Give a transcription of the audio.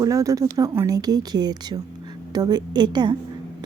পোলাও তো তোমরা অনেকেই খেয়েছো, তবে এটা।